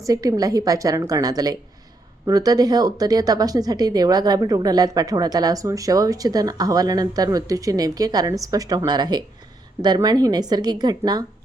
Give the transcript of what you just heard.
टीमलाही पाचारण करण्यात आले. मृतदेह उत्तरीय तपासणीसाठी देवळा ग्रामीण रुग्णालयात पाठवण्यात आला असून शवविच्छेदन अहवालानंतर मृत्यूचे नेमके कारण स्पष्ट होणार आहे. दरम्यान ही नैसर्गिक घटना.